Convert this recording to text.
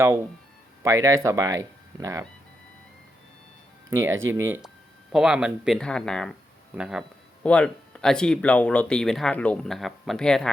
เรา ไปได้สบายนะครับ นี่อาชีพนี้ เพราะว่ามันเป็นธาตุน้ำนะครับ เพราะว่าอาชีพเราตีเป็นธาตุลมนะครับ มันแพร่ทาง